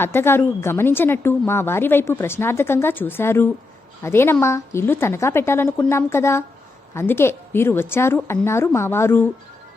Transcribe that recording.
అత్తగారు గమనించనట్టు మా వారి వైపు ప్రశ్నార్థకంగా చూశారు. అదేనమ్మా, ఇల్లు తనఖా పెట్టాలనుకున్నాం కదా, అందుకే వీరు వచ్చారు అన్నారు మావారు.